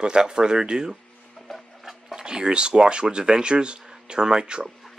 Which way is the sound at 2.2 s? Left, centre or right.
Right.